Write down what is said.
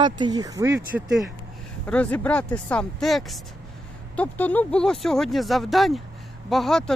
Їх вивчити, розібрати сам текст. Тобто, ну, було сьогодні завдань багато.